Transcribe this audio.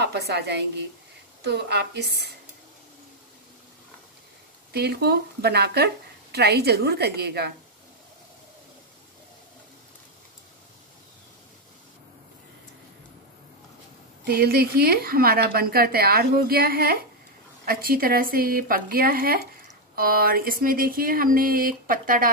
वापस आ जाएंगी। तो आप इस तेल को बनाकर ट्राई जरूर करिएगा। तेल देखिए हमारा बनकर तैयार हो गया है, अच्छी तरह से ये पक गया है। और इसमें देखिए हमने एक पत्ता डाला।